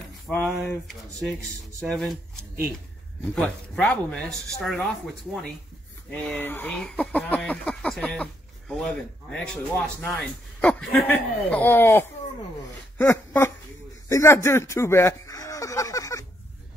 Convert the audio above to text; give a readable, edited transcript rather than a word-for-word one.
5, 6, 7, 8. But problem is, started off with 20, and 8, 9, 10, 11. I actually lost 9. Oh. He's not doing too bad.